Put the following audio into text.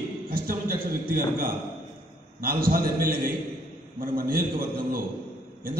కష్టం నుంచి వచ్చిన వ్యక్తి కనుక 4 సార్లు ఎమ్మెల్యేగా అయి మరి మన నియోజకవర్గంలో ఎంతో.